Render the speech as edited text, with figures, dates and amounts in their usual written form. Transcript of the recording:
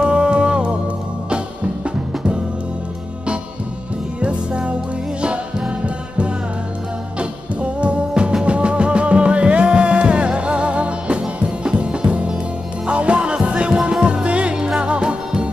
Yes, I will. Oh, yeah. I wanna say one more thing now.